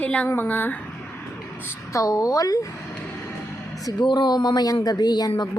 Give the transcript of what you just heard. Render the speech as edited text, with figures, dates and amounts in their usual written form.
Silang mga stall. Siguro mamayang gabi yan.